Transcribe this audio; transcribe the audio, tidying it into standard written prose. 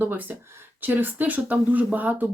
Подобався. Через те, що там дуже багато.